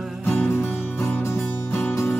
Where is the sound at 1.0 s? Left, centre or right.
Left.